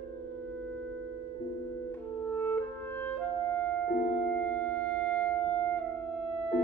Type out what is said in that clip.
(no speech)